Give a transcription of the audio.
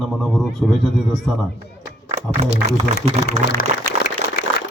मनपूर्वक शुभेच्छा देत असताना आपल्या हिंदू संस्कृतीप्रमाणे.